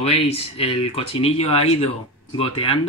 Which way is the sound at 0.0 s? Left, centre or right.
Centre.